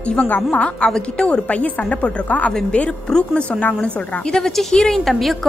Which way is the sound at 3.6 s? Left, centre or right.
Left.